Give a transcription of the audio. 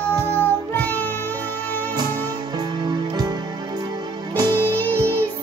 Re, mi.